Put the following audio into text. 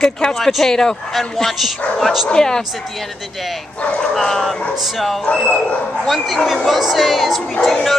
Good couch potato. And watch the movies at the end of the day. So one thing we will say is we do notice.